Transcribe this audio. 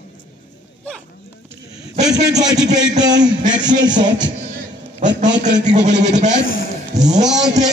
Batsman tried to play the Maxwell shot, but not connecting properly with the bat. What a